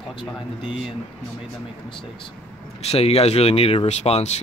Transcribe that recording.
Pucks behind the D and made them make the mistakes. So you guys really needed a response.